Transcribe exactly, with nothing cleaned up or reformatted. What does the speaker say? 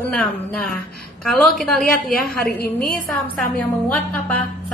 enam. Nah, kalau kita lihat ya hari ini saham-saham yang menguat apa?